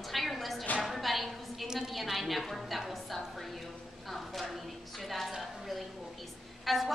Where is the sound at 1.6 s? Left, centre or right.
Centre.